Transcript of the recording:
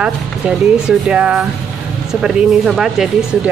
Jadi sudah seperti ini sobat, jadi sudah.